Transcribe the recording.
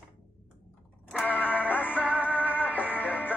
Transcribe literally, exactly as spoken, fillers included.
Rasa.